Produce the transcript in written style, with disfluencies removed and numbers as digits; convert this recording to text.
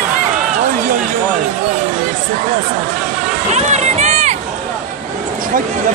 C'est quoi ça? Je crois qu'il a